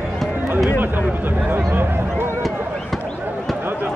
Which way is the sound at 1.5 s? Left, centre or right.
Right.